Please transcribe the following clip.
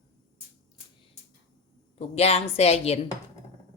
ทุกอย่างแช่เย็น